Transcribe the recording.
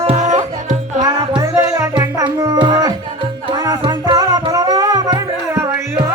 మన 10,000 దండము మన సంతాన ఫలము.